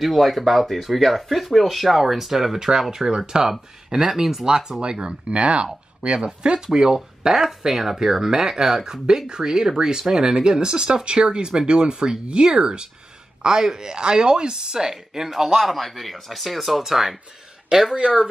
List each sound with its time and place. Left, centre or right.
0.0 s speech: centre
3.1 s speech: right
4.1 s speech: centre
4.5 s speech: right
6.6 s speech: centre
16.8 s speech: centre
17.9 s speech: right